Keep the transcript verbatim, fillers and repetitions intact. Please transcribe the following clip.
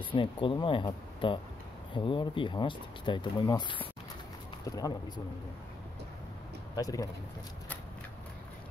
ですね、この前貼ったエフアールピー剥がしていきたいと思います。ちょっとね、雨が降りそうなので、外出できないかもしれないですね。